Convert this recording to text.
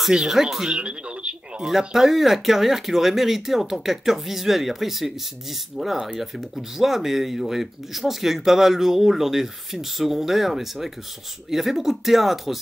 C'est vrai qu'il n'a pas eu la carrière qu'il aurait mérité en tant qu'acteur visuel. Et après, il s'est dit, voilà, il a fait beaucoup de voix, mais je pense qu'il a eu pas mal de rôles dans des films secondaires, mais c'est vrai que il a fait beaucoup de théâtre aussi.